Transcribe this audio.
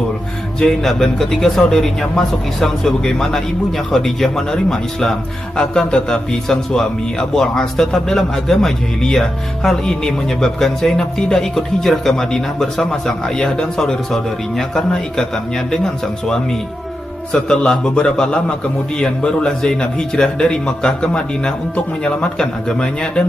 Zainab dan ketiga saudarinya masuk Islam sebagaimana ibunya Khadijah menerima Islam. Akan tetapi sang suami Abu Al-As tetap dalam agama jahiliyah. Hal ini menyebabkan Zainab tidak ikut hijrah ke Madinah bersama sang ayah dan saudari-saudarinya karena ikatannya dengan sang suami. Setelah beberapa lama kemudian barulah Zainab hijrah dari Mekah ke Madinah untuk menyelamatkan agamanya dan